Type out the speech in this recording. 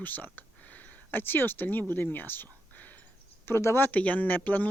Гусак. А ці остальні буде м'ясо. Продавати я не планую.